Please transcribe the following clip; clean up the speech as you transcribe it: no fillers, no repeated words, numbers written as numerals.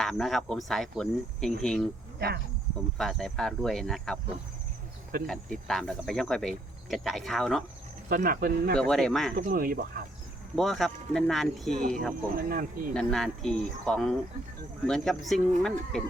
ตามนะครับ ผมสายฝนเฮงๆครับผมฟ้าสายฟ้าด้วยนะครับ ผม เพิ่น การติดตามแล้วก็ไปยังค่อยไปกระจายข่าวเนาะ ส่วนมากเพิ่น เพื่อว่าได้มา ทุกมืออยู่บ่ครับ บ่ครับนานๆทีครับผม นานๆที่ นานๆทีของเหมือนกับสิ่งมันเป็น